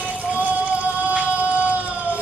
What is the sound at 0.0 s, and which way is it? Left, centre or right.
Raindrop, right.